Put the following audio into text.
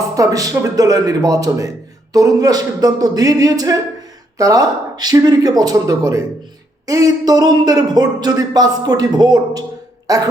5টা বিশ্ববিদ্যালয়ের নির্বাচনে তরুণরা সিদ্ধান্ত দিয়ে দিয়েছে তারা শিবিরকে পছন্দ করে। এই তরুণদের ভোট যদি 5 কোটি ভোট এখন।